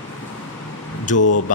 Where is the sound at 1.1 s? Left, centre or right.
Left.